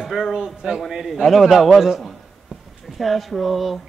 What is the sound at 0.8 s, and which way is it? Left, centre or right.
A man's voice, centre.